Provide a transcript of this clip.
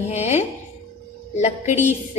हैं लकड़ी से।